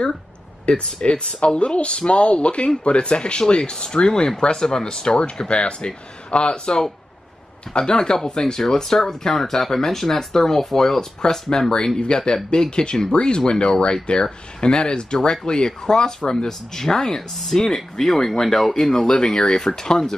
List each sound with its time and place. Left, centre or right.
0.7 s speech: left
6.5 s speech: left
12.1 s speech: left; by 19.0 s centre
19.0 s speech: left